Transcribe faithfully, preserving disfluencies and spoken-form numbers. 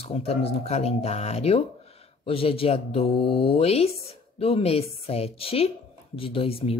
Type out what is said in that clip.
Contamos no calendário. Hoje é dia dois do mês sete de dois mil.